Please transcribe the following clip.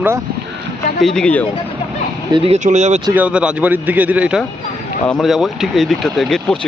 আমরা এইদিকে যাবো, এইদিকে চলে যাবে হচ্ছে কি আমাদের রাজবাড়ির দিকে এদিকে এটা, আর আমরা যাবো ঠিক এই দিকটাতে। গেট পড়ছে।